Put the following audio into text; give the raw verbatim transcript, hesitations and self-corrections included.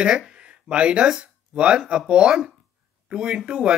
है minus one upon two into one.